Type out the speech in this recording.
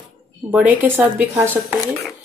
बड़े के साथ भी खा सकते हैं।